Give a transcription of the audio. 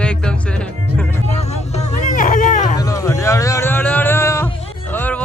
एकदम से। चलो हट जाओ, हट जाओ, हट जाओ, हट जाओ। और।